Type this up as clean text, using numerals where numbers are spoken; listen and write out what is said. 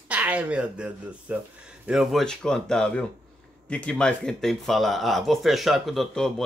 Ai, meu Deus do céu. Eu vou te contar, viu? O que mais quem tem pra falar? Ah, vou fechar com o doutor.